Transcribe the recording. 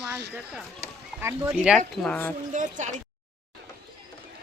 বিরাট মাছ।